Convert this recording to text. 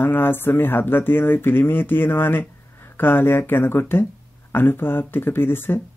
ආශ්‍රමේ හදලා තියෙන ඔය පිළිමේ තියෙනවානේ. කාලයක් යනකොට අනුප්‍රාප්තික පිරිස.